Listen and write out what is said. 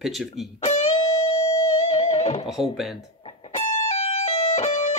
Pitch of E. A whole bend.